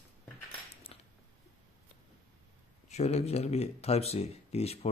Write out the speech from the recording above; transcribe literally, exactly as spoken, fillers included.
Şöyle güzel bir Type-C giriş.